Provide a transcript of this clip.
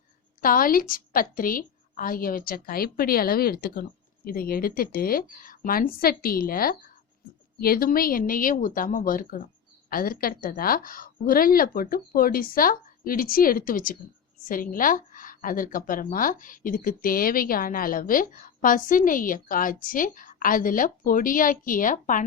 தாளிச் பத்திரி ஆகியவற்றை கைப்பிடி அளவு எடுத்துக்கணும். இதை எடுத்துட்டு மண் சட்டியில் எதுவுமே எண்ணெயே ஊற்றாமல் வறுக்கணும். அதற்கடுத்ததாக உரலில் போட்டு பொடிசாக இடித்து எடுத்து வச்சுக்கணும். சரிங்களா? அதற்கப்புறமா இதுக்கு தேவையான அளவு பசு நெய்யை காய்ச்சி அதில் பொடியாக்கிய பனை.